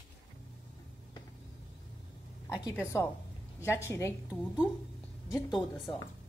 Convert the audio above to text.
Aqui, pessoal, já tirei tudo de todas, ó.